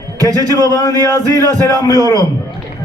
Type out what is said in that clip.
Keçeci Baba'nın niyazıyla selamlıyorum.